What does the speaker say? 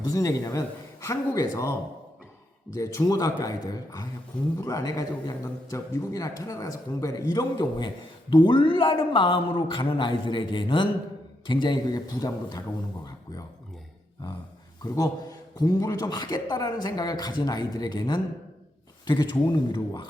무슨 얘기냐면 한국에서 이제 중고등학교 아이들, 아, 그냥 공부를 안 해가지고 그냥 넌 저 미국이나 캐나다 가서 공부해라 이런 경우에 놀라는 마음으로 가는 아이들에게는 굉장히 그게 부담으로 다가오는 것 같고요. 네. 그리고 공부를 좀 하겠다라는 생각을 가진 아이들에게는 되게 좋은 의미로 와.